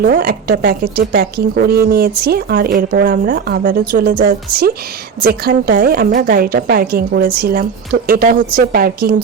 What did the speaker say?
একটা প্যাকেটে প্যাকিং করিয়ে নিয়েছি। আর এরপর আমরা আবারও চলে যাচ্ছি যেখানটায় আমরা গাড়িটা পার্কিং করেছিলাম। তো এটা হচ্ছে পার্কিং।